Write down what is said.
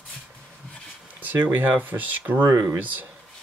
Let's see what we have for screws.